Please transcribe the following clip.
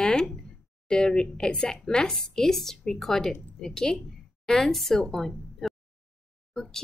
Then the exact mass is recorded, okay, and so on. Okay.